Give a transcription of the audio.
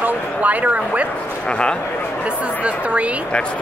Wider in width. This is the 3. That's